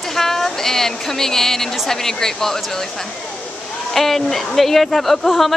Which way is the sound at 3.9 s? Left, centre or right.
Centre.